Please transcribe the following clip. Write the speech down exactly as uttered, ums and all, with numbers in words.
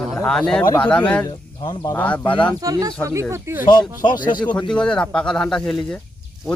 ধানের, বাদামের, ধান, বাদাম, বাদাম, তিল সবই সব সব শেষ বেশি ক্ষতি করে, পাকা ধানটা খেয়ে নিয়েছে।